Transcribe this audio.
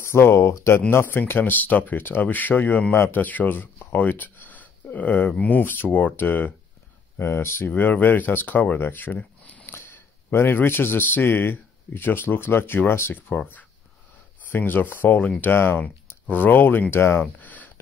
Flow that nothing can stop it. I will show you a map that shows how it moves toward the sea, where it has covered actually. When it reaches the sea, it just looks like Jurassic Park. Things are falling down, rolling down.